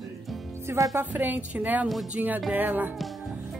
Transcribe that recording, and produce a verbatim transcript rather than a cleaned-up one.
Se vai pra frente, né? A mudinha dela.